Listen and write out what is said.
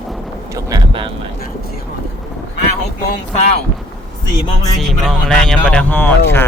จกหน้าบางไว้ มา 6 โมงเช้า 4 โมงแลง 4 โมงแลงยังบ่ได้ฮอดค่